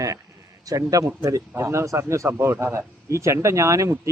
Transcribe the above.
ചെണ്ട മുട്ടല് എന്ന പറഞ്ഞ സംഭവം. ഈ ചെണ്ട ഞാൻ മുട്ടി.